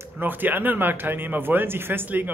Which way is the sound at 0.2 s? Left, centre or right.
Right.